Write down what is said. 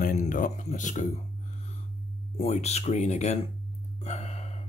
End up. Let's go widescreen again.